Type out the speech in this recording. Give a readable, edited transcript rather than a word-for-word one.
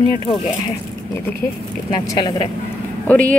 Minute हो गया है, ये देखिए कितना अच्छा लग रहा है। और ये।